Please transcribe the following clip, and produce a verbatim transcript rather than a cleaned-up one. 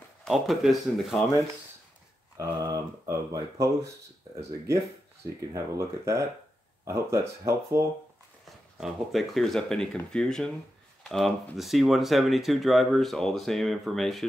I'll put this in the comments um, of my post as a GIF so you can have a look at that. I hope that's helpful. I hope that clears up any confusion. Um, the C one seventy-two drivers, all the same information.